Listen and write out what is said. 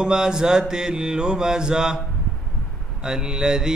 همزة لمزة. الذي.